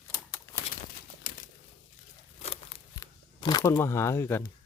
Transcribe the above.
มีคนมาหาคือกัน